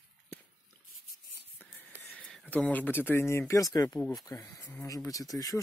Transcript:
А то, может быть, это и не имперская пуговка. Может быть, это еще